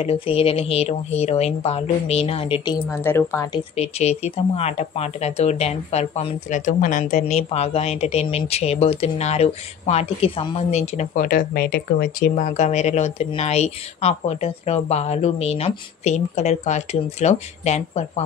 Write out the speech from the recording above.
Serial hero heroine Balu Meena and team అందరూ participate చేసి తమ ఆటపాటలతో, డ్యాన్స్ పర్ఫార్మెన్స్లతో మనందరినీ బాగా ఎంటర్టైన్మెంట్ చేయబోతున్నారు. వాటికి సంబంధించిన ఫొటోస్ బయటకు వచ్చి బాగా వైరల్ అవుతున్నాయి. ఆ ఫొటోస్లో Balu Meena same colour కాస్ట్యూమ్స్లో dance performance.